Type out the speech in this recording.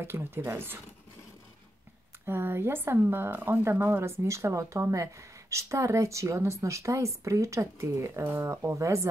Prekinuti vezu. Ja sam onda malo razmišljala o tome šta reći, odnosno šta ispričati o vezama.